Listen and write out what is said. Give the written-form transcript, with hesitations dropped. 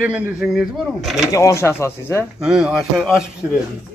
Жемен десең, несі бар оның? Lekin osh asosiysi. Аш пісіреді.